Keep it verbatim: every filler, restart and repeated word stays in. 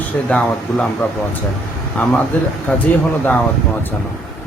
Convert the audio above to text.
সেই দাওয়াতগুলো আমরা পৌঁছাই। আমাদের কাজেই হলো দাওয়াত পৌঁছানো।